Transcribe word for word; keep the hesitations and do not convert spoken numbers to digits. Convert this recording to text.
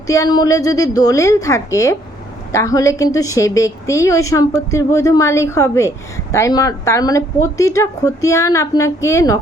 খতিয়ান মূলে যদি দলিল থাকে, তাহলে কিন্তু সেই ব্যক্তিই ওই সম্পত্তির বৈধ মালিক হবে। তাই তার মানে প্রতিটা খতিয়ান আপনাকে।